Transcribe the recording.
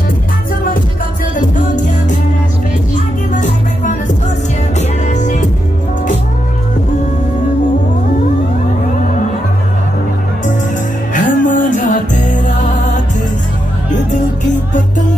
I took my chick up to the north, yeah. Badass bitch. I get my light right from the source, yeah. Yeah, that's it. है माना तेरा ये दिल की पतंग।